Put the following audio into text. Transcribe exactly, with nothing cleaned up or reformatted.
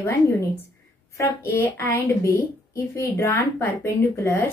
One units. From A and B, if we drawn perpendiculars.